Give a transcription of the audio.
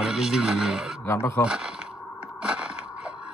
Những cái gì gắn vào không?